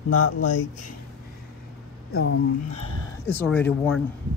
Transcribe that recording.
Not like it's already worn.